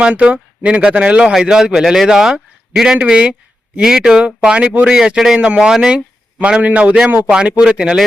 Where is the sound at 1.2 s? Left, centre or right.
Centre.